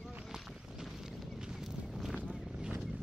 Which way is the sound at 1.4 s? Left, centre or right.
Centre.